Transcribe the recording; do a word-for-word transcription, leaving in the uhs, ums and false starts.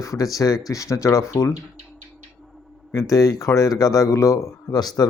ফুটেছে কৃষ্ণচূড়া ফুল, কিন্তু এই খড়ের গাদাগুলো রাস্তার।